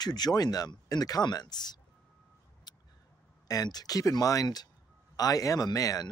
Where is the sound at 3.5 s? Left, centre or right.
Left.